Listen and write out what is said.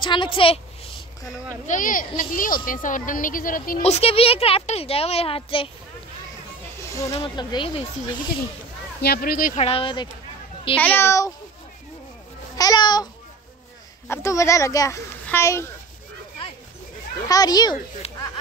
अचानक से। तो ये नकली होते हैं सब, डरने की जरूरत ही नहीं। उसके भी एक रैप्टर लग जाएगा मेरे हाथ से। रोना मत लग जाएगी, बेइज्जती हो जाएगी तेरी। यहाँ पर भी कोई खड़ा हुआ है देख। हेलो हेलो, अब तो पता लग गया। Hi, how are you?